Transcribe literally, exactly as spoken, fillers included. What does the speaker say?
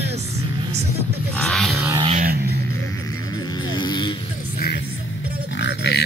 Segunda posición. Tercera posición para la número dos.